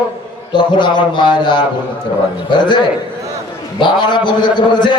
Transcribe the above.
তখন আমার মায়েরা আর বসে থাকতে পারেনি। পেরেছে? বাবারা বসে থাকতে পেরেছে?